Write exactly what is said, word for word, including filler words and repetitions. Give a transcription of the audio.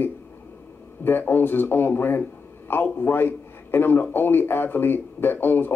That owns his own brand outright, and I'm the only athlete that owns.